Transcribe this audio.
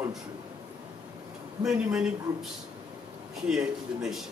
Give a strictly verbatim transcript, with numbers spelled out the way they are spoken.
Country. Many, many groups here in the nation.